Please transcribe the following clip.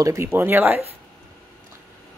Older people in your life.